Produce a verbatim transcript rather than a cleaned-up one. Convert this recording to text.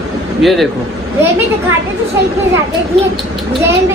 ये देखो। वे भी दिखाते तो सही से जाते थे।